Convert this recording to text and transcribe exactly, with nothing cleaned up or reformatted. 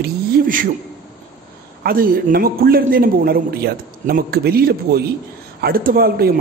பெரிய விஷயம். அது நமக்குள்ளேருந்தே நம்ம உணர முடியாது. நமக்கு வெளியில் போய் அடுத்த வாழ்வுடைய.